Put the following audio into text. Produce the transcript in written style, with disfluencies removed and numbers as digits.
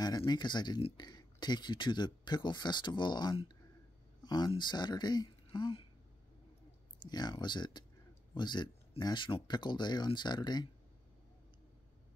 Mad at me because I didn't take you to the pickle festival on Saturday? Huh? Yeah, was it National Pickle Day on Saturday?